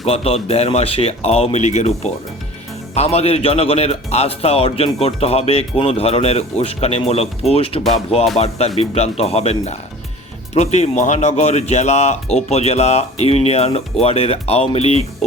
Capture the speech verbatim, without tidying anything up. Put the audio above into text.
গত দেড় মাসে আওয়ামী লীগের উপর। আমাদের জনগণের আস্থা অর্জন করতে হবে। কোনো ধরনের উস্কানিমূলক পোস্ট বা ভুয়া বার্তার বিভ্রান্ত হবেন না। প্রতি মহানগর, জেলা, উপজেলা, ইউনিয়ন, ওয়ার্ডের আওয়ামী লীগ।